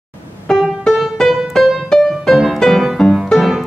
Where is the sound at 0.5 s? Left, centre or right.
Centre.